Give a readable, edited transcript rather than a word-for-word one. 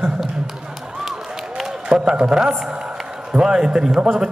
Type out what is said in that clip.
Вот так вот. Раз, два и три. Ну, может быть,